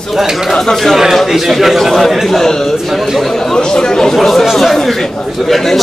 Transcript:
זה אני מבין.